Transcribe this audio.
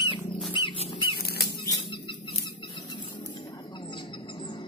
(no speech)